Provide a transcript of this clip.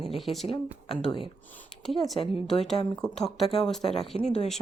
রেখেছিলাম দইয়ের, ঠিক আছে। দইটা আমি খুব থকথকে অবস্থায় রাখিনি, দইয়ের।